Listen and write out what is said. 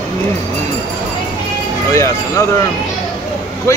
Oh yes, another.